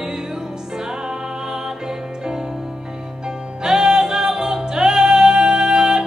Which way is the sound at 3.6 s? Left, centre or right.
Centre.